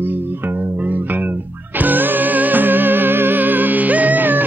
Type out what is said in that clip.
(no speech)